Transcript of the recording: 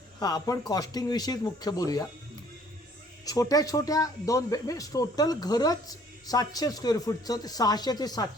हां, आपण कॉस्टिंगविषयीच मुख्य बोलूया. छोट्या छोट्या दोन म्हणजे टोटल घरच 700 स्क्वेअर फूटचं, ते 600 ते 700.